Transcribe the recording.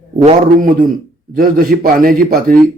War रूममधून जसजशी पाण्याची पातळी.